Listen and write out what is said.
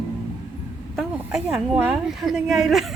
ต้องบอกไอ้อย่างวะทำยังไงล่ะ